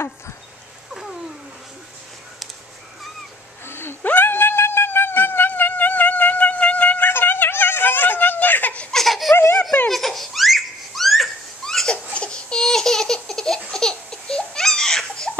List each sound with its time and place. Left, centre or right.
3.6 s a sound: left
4.0 s cat: left
7.1 s a sound: left
8.9 s laughter: centre
9.3 s baby laughter: left
9.8 s baby laughter: centre
11.6 s laughter: centre
12.1 s laughter: left